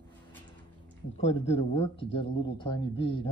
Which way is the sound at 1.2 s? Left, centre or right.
Left.